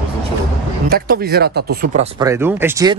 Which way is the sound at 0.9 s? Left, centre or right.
Right.